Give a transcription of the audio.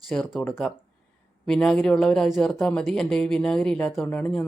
ചേർത്ത് കൊടുക്കാം. വിനാഗിരി ഉള്ളവർ അത് ചേർത്താൽ മതി. എന്റെ ഈ വിനാഗിരി ഇല്ലാത്തതുകൊണ്ടാണ് ഞാൻ.